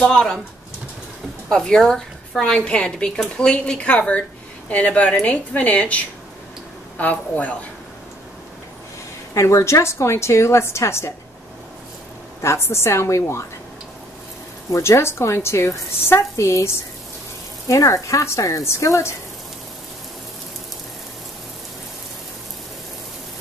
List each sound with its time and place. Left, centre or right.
0.0 s a woman's voice: centre
1.5 s a woman's voice: centre
9.3 s a woman's voice: left
12.4 s a woman's voice: left
14.7 s a woman's voice: left
17.6 s speech: left